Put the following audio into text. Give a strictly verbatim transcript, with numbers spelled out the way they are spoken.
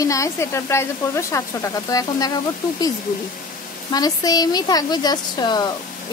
Nice, এটার প্রাইসে পড়বে সাতশো টাকা। তো এখন দেখাবো টু পিসগুলি, মানে সেমই থাকবে, জাস্ট।